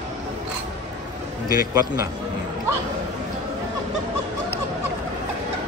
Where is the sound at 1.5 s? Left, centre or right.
Centre.